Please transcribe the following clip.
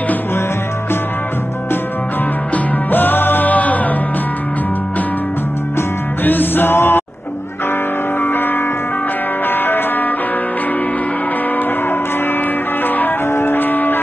Away. Whoa, it's all.